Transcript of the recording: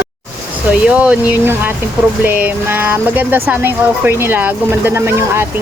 So yun yung ating problema. Maganda sana yung offer nila. Gumanda naman yung ating